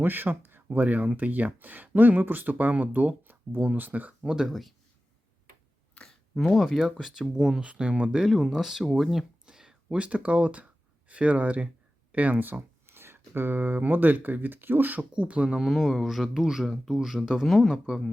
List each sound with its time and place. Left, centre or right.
0.0 s speech: right
0.7 s speech: right
4.2 s speech: centre
6.5 s speech: centre
7.6 s speech: right
8.3 s speech: centre
9.5 s a sound: centre
9.9 s speech: right
15.1 s speech: right
15.4 s speech: centre
15.7 s speech: centre